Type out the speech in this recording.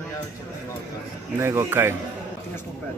Nego kaj.